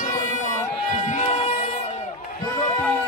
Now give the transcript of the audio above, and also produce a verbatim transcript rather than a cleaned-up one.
दोनों टीम।